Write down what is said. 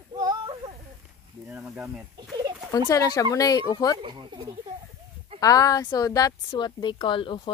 Di na na magamit. Unsa na siya munay uhot? Uhot no. Ah, so that's what they call uhot.